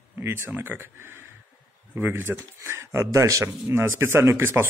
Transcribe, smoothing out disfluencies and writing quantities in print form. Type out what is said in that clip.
Видите, она как выглядит. Дальше. Специальную приспособу.